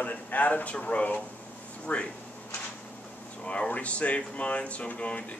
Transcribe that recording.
And add it to row 3. So I already saved mine, so I'm going to